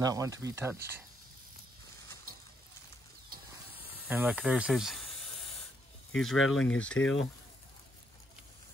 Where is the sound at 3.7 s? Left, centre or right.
Centre.